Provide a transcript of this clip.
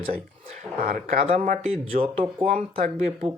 যায়। আর কাদামাটি যত কম থাকবে, পোকা।